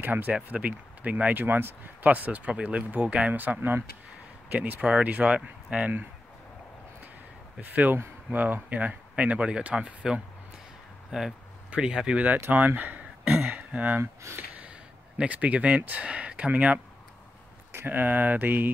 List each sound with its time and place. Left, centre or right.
0.0 s speech: right
2.0 s speech: right
4.6 s speech: right
4.8 s speech: centre
7.9 s speech: right
11.1 s speech: centre
12.4 s speech: right
13.3 s a sound: centre
13.6 s a sound: right
14.6 s speech: right
17.8 s speech: right